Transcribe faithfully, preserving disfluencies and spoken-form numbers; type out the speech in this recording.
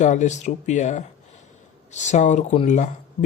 ચાલીસ રૂપિયા. સાવરકુંડલા.